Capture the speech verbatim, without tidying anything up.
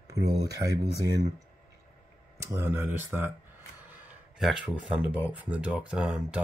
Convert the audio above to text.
Put all the cables in. I noticed that the actual Thunderbolt from the dock um,